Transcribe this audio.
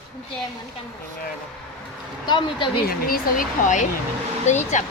กุญแจเหมือนกันหมด ง่ายๆนะ ก็มีจะมีสวิตช์ถอย ตัวนี้จับ